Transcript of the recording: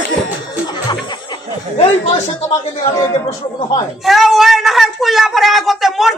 এই বয়সে তোমাকে নিয়ে আমি এই প্রশ্ন কোনো হয়? হ্যাঁ, ওই না হয় কইয়া পরে আগতে মোর।